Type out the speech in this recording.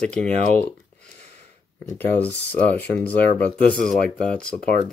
Sticking out because shins there, but this is like, that's the part.